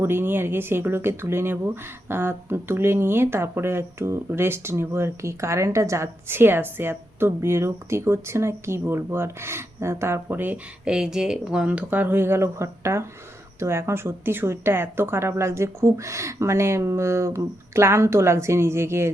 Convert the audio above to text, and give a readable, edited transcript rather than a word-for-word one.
করিনি আর কি, সেগুলোকে তুলে নেব। তুলে নিয়ে তারপরে একটু রেস্ট নেব আর কি। কারেন্টটা যাচ্ছে আসছে, এত বিরক্তি করছে না কি বলবো আর। তারপরে এই যে অন্ধকার হয়ে গেল ঘরটা। তো এখন সত্যি শরীরটা এত খারাপ লাগছে, খুব মানে ক্লান্ত লাগছে নিজেকে।